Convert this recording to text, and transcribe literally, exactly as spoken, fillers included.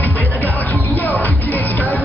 ながら金曜一日。